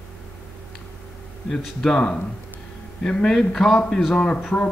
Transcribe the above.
It's done. It made copies on a